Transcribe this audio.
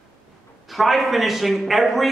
Try finishing every